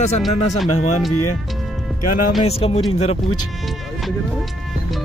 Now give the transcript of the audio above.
सा नन्हा सा मेहमान भी है। क्या नाम है इसका मुरीन, जरा पूछ।